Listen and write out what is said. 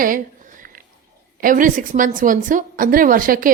Every 6 months once, ಅಂದರೆ ವರ್ಷಕ್ಕೆ.